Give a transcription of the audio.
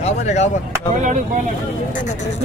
गाभण आहे, गाभण.